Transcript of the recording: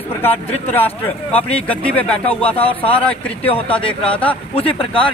प्रकार धृतराष्ट्र अपनी गद्दी पे बैठा हुआ था और सारा कृत्य होता देख रहा था, उसी प्रकार।